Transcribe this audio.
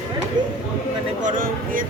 মানে বড় বিয়ে।